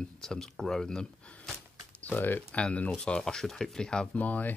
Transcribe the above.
In terms of growing them. So, and then also I should hopefully have my